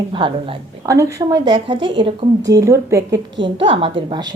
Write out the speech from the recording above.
ভালো লাগবে। অনেক সময় দেখা যায় এরকম জেলোর প্যাকেট কিন্তু আমাদের বাসায়।